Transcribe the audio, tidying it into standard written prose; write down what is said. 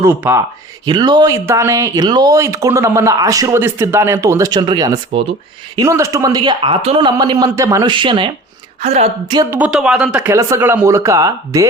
ರೂಪ ಎಲ್ಲೋ ಇದ್ದಾನೆ, ಎಲ್ಲೋ ಇದ್ಕೊಂಡು ನಮ್ಮನ್ನು ಆಶೀರ್ವದಿಸ್ತಿದ್ದಾನೆ ಅಂತ ಒಂದಷ್ಟು ಜನರಿಗೆ ಅನಿಸ್ಬೋದು. ಇನ್ನೊಂದಷ್ಟು ಮಂದಿಗೆ ಆತನು ನಮ್ಮ ನಿಮ್ಮಂತೆ ಮನುಷ್ಯನೇ, ಆದರೆ ಅತ್ಯದ್ಭುತವಾದಂಥ ಕೆಲಸಗಳ ಮೂಲಕ.